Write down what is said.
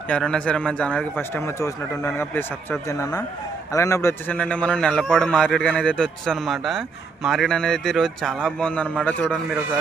ఎవరైనా సరే మన ఛానల్కి ఫస్ట్ టైం చూసినట్టు ఉంటాను, ప్లీజ్ సబ్స్క్రైబ్ చేయండి అన్న. అలాగే ఇప్పుడు వచ్చేసి ఏంటంటే మనం నెల్లపాడు మార్కెట్కి అనేది అయితే వచ్చేసాం అనమాట. మార్కెట్ అనేది అయితే ఈరోజు చాలా బాగుందన్నమాట. చూడండి మీరు ఒకసారి.